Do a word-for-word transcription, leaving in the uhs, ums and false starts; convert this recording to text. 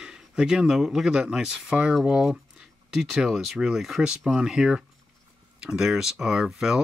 Again, though, look at that nice firewall. Detail is really crisp on here. There's our vel-